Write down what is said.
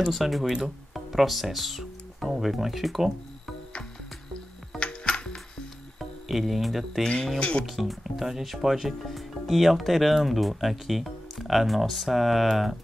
Redução de ruído, processo. Vamos ver como é que ficou. Ele ainda tem um pouquinho. Então a gente pode ir alterando aqui a nossa.